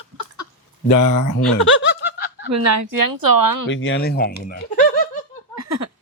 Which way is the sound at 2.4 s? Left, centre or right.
Right.